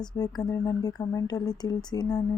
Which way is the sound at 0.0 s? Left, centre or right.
Centre.